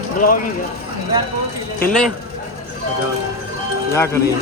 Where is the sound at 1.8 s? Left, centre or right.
Centre.